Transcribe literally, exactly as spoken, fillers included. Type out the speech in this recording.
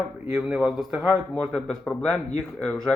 І вони у вас достигають, можете без проблем їх е, вже.